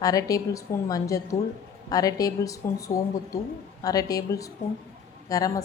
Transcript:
1/2 table spoon மஞ்சத்தூள், 1/2 table spoon சோம்புத்தூள், 1/2 table spoon கரம்.